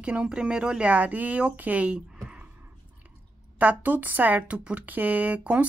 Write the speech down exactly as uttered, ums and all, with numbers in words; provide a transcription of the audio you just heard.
Aqui num primeiro olhar, e ok, tá tudo certo, porque com